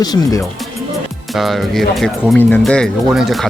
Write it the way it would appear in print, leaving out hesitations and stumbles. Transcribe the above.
쓰면 돼요. 자, 여기 이렇게 곰이 있는데 요거는 이제.